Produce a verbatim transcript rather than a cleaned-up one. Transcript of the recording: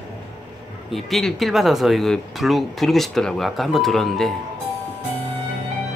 이 필, 필 받아서 이거 부르, 부르고 싶더라고요. 아까 한번 들었는데.